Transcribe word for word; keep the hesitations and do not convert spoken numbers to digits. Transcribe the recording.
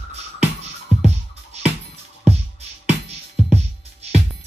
(no speech)